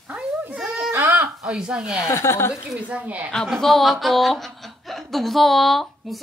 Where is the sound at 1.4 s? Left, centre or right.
Centre.